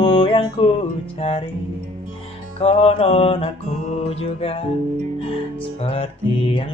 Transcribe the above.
Yang ku cari, konon aku juga seperti yang.